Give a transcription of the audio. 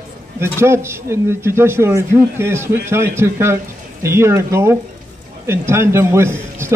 The judge in the judicial review case, which I took out a year ago in tandem with